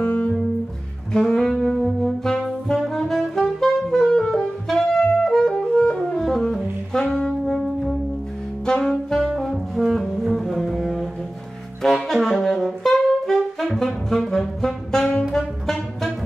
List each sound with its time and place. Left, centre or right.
0.0 s music: left
1.1 s saxophone: centre
5.9 s music: centre
6.2 s saxophone: centre
9.4 s music: centre
11.8 s saxophone: centre
15.3 s music: centre